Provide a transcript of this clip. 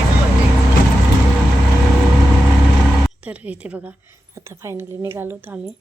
तर इथे बघा, आता फायनली निघालो होतो आम्ही.